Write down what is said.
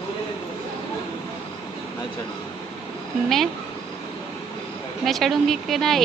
मैं चढ़ूंगी कि ना?